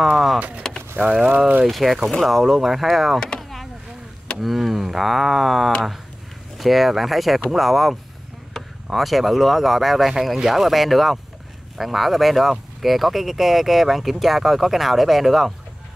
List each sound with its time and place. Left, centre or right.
0.7 s vehicle: centre
1.1 s speech: centre
1.7 s speech: centre
2.0 s speech: centre
2.3 s speech: centre
3.3 s a sound: centre
4.4 s speech: centre